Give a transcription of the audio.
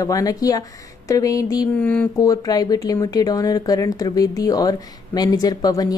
रवाना किया। Trivedi core private limited owner Karan Trivedi और मैनेजर पवन।